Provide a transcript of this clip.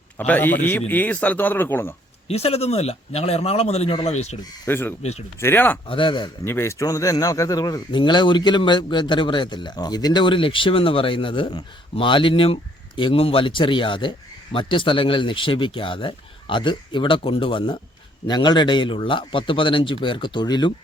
അപ്പൊ ഈ സ്ഥലത്ത് മാത്രം എടുക്കുള്ളൂ? ഈ സ്ഥലത്തൊന്നുമല്ല, ഞങ്ങൾ എറണാകുളം മുതൽ ഇങ്ങോട്ടുള്ള വേസ്റ്റ് എടുക്കും. വേസ്റ്റ് എടുക്കും. വേസ്റ്റ് എടുക്കും. ശരിയാണോ? അതെ അതെ അതെ. ഇനി വേസ്റ്റ് കൊണ്ടിട്ട് എന്നെ ആൾക്കാർ തെറി പറയരുത്. നിങ്ങളെ ഒരിക്കലും തെറി പറയത്തില്ല. ഇതിന്റെ ഒരു ലക്ഷ്യമെന്ന് പറയുന്നത് മാലിന്യം എങ്ങും വലിച്ചെറിയാതെ മറ്റ് സ്ഥലങ്ങളിൽ നിക്ഷേപിക്കാതെ അത് ഇവിടെ കൊണ്ടുവന്ന് ഞങ്ങളുടെ ഇടയിലുള്ള 10-15 പേർക്ക് തൊഴിലും.